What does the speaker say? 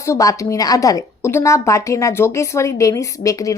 બાતમીના આધારે Udhna Bhathena Jogeshwari Dennis bakery.